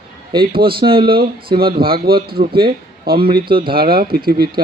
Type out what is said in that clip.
এই প্রশ্ন এলো শ্রীমদ্ ভাগবত রূপে অমৃত ধারা পৃথিবীতে।